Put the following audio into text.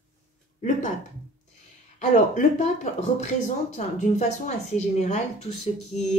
Le pape. Alors, le pape représente d'une façon assez générale tout ce qui